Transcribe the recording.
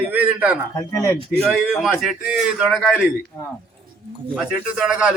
ఇవే తింటానా. ఇగో ఇవి మా చెట్టు దొండకాయలు, ఇవి మా చెట్టు దొండకాయలు.